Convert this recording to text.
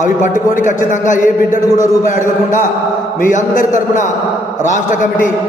అవి పట్టుకొని ఖచ్చితంగా ఏ బిడ్డను కూడా రూపాయి అడగకుండా మీ అందరి తరపున రాష్ట్ర కమిటీ.